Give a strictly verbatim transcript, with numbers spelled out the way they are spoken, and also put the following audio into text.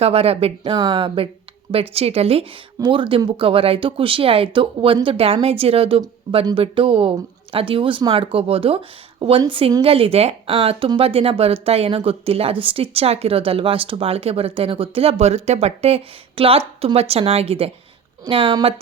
ಕವರ bed bed ಬೆಡ್ಶೀಟಲ್ಲಿ ಮೂರು ದಿಂಬು cover ಆಯಿತು, ಖುಷಿ ಆಯಿತು. ಒಂದು ಡ್ಯಾಮೇಜ್ ಇರೋದು ಬಂದುಬಿಟ್ಟು ಅದು ಯೂಸ್ ಮಾಡ್ಕೋಬೋದು. ಒಂದು ಸಿಂಗಲ್ ಇದೆ, ತುಂಬ ದಿನ ಬರುತ್ತಾ ಏನೋ ಗೊತ್ತಿಲ್ಲ. ಅದು ಸ್ಟಿಚ್ ಹಾಕಿರೋದಲ್ವ, ಅಷ್ಟು ಬಾಳಿಕೆ ಬರುತ್ತೆ ಏನೋ ಗೊತ್ತಿಲ್ಲ, ಬರುತ್ತೆ. ಬಟ್ಟೆ ಕ್ಲಾತ್ ತುಂಬ ಚೆನ್ನಾಗಿದೆ. ಮತ್ತು.